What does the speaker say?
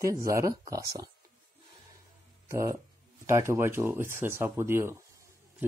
تہِ زرٕ کاسان۔ تہٕ ٹاٹھیو بچو، أتھۍ سۭتۍ سپُد یہِ۔